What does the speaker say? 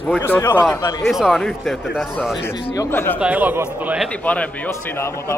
Voitte ottaa Esaan yhteyttä tässä asiassa. Siis jokaisesta elokuvasta tulee heti parempi, jos siinä ammutaan.